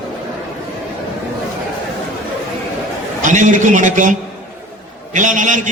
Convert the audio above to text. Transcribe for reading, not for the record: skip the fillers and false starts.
அனைவருக்கும் வணக்கம். எல்லாம் நல்லா.